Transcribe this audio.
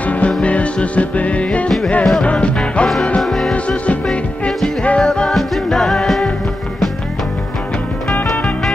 The Mississippi into heaven, crossing the Mississippi into heaven tonight.